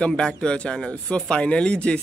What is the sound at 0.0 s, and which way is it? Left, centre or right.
Speech, centre.